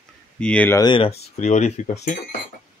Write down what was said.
Y heladeras frigoríficas, ¿sí?